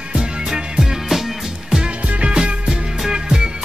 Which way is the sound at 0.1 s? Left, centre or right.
Right.